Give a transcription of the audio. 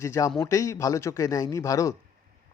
যা মোটেই ভালো চোখে নেয়নি ভারত।